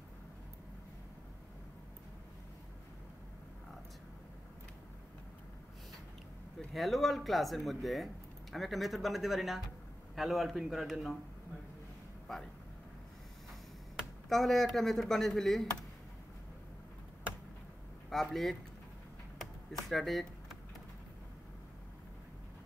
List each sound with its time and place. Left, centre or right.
6.7 s speech: centre
14.3 s speech: centre
18.1 s speech: centre
19.9 s speech: centre